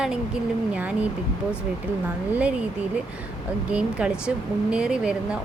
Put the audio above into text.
ആണെങ്കിലും ഞാൻ ഈ ബിഗ് ബോസ് വീട്ടിൽ നല്ല രീതിയിൽ ഗെയിം കളിച്ച് മുന്നേറി വരുന്ന.